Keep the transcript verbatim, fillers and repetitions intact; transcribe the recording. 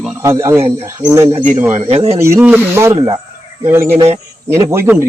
അത് അങ്ങനെ തന്നെ, ഇന്ന് തന്നെ തീരുമാനം. ഏതായാലും ഇതിൽ നിന്ന് പിന്മാറില്ല. ഞങ്ങളിങ്ങനെ ഇങ്ങനെ പോയിക്കൊണ്ടിരിക്കും.